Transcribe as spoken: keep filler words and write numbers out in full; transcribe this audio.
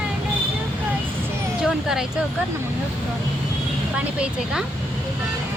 जेवण करायचं कर ना मग. पाणी प्यायचंय का?